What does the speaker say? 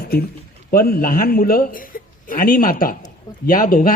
असतील, पण लहान मुलं आणि माता या दोघां.